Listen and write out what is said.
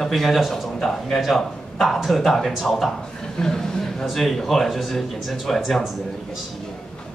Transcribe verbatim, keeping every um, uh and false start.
那不应该叫小中大，应该叫大特大跟超大。那所以后来就是衍生出来这样子的一个系列。